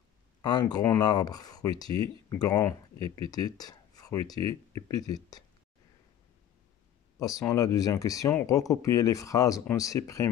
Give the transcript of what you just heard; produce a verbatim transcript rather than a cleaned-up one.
Un grand arbre fruitier, grand et petit, fruitier et petit. Passons à la deuxième question. Recopiez les phrases en supprimant.